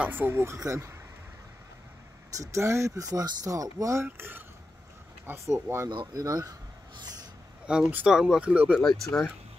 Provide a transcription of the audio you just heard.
Out for a walk again today before I start work. I thought, why not, you know? I'm starting work a little bit late today.